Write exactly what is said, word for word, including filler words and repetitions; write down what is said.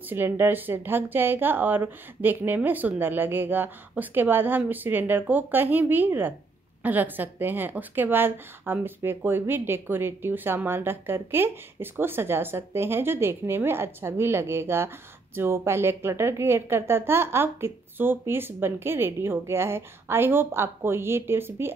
Cylinder से ढक जाएगा और देखने में सुंदर लगेगा। उसके बाद हम इस सिलेंडर को कहीं भी रख रख सकते हैं। उसके बाद हम इस पर कोई भी डेकोरेटिव सामान रख करके इसको सजा सकते हैं, जो देखने में अच्छा भी लगेगा। जो पहले क्लटर क्रिएट करता था, अब सो पीस बन के रेडी हो गया है। I hope आपको ये टिप्स भी।